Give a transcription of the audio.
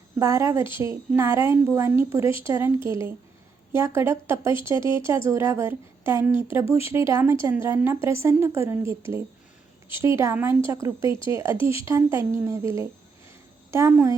12 वर्षे नारायणबुवांनी पुरश्चरण केले. या कडक तपश्चर्येच्या जोरावर त्यांनी प्रभू श्रीरामचंद्रांना प्रसन्न करून घेतले. श्रीरामांच्या कृपेचे अधिष्ठान त्यांनी मिळविले. त्यामुळे.